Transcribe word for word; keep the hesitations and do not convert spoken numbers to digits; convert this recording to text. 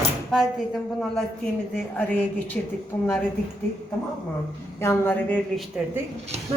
Farz edin buna lastiğimizi araya geçirdik, bunları diktik, tamam mı? Yanları birleştirdik.